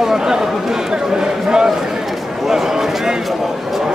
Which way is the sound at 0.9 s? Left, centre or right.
Right.